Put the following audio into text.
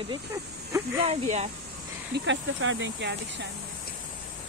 Güzel bir yer. Birkaç sefer denk geldik şenliğe.